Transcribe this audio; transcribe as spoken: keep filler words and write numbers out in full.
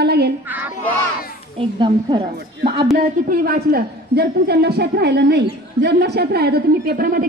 लागेल? एकदम खरं. मग आपलं कितीही वाचलं, जर तुमच्या लक्षात राहिलं नाही, जर लक्षात राहिलं तर तुम्ही पेपरमध्ये.